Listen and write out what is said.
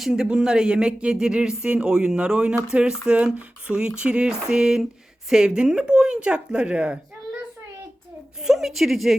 Şimdi bunlara yemek yedirirsin, oyunlar oynatırsın, su içirirsin. Sevdin mi bu oyuncakları? Şimdi su getirdim. Su mu içireceksin?